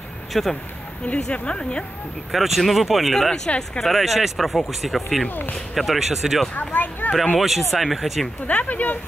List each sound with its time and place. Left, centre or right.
0.3 s speech: centre
1.3 s speech: left
2.3 s speech: centre
3.3 s speech: left
3.8 s speech: centre
6.7 s speech: left
7.3 s speech: centre
8.5 s speech: left